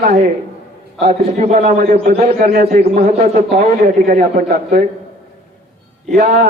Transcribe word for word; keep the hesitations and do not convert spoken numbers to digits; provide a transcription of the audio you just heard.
आहे, हा दृष्टिकोनामध्ये बदल करण्याचं एक महत्वाचं पाऊल या ठिकाणी आपण टाकतोय. या.